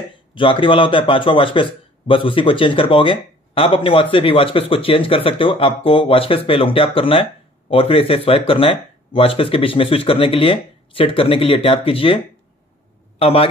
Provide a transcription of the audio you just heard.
जो आखिरी वाला होता है पांचवा वॉच फेस, बस उसी को चेंज कर पाओगे। आप अपने वॉच से भी वॉच फेस को चेंज कर सकते हो। आपको वॉच फेस पे लॉन्ग टैप करना है और फिर इसे स्वाइप करना है वॉच फेस के बीच में स्विच करने के लिए। सेट करने के लिए टैप कीजिए। अब आगे।